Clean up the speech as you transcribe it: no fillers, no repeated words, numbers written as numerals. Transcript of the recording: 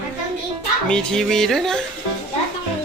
มีทีวีด้วยนะ แล้วตรง